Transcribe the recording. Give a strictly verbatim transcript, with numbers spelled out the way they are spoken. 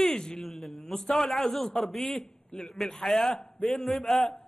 المستوى اللي عايز يظهر بيه بالحياة بانه يبقى.